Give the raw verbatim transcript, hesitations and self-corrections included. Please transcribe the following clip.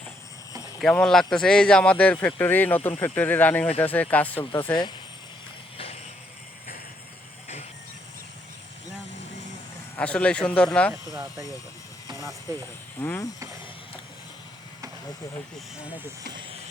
কেমন লাগতেছে? এই যে আমাদের ফ্যাক্টরি, নতুন ফ্যাক্টরি রানিং হইতাছে, কাজ চলতেছে। আসলে সুন্দর না? এত তাড়াতাড়ি হবে না, আসতেই হবে। হুম। হয়েছে হয়েছে অনেক।